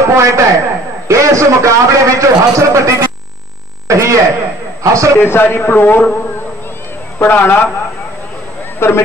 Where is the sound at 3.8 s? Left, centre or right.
Right.